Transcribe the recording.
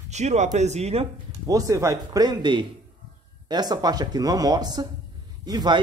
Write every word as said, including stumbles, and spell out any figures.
Tirou a presilha, você vai prender essa parte aqui numa morsa e vai